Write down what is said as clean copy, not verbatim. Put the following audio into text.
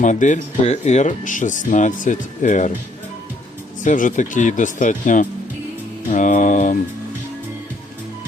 Модель PR16R. Це вже такий достатньо.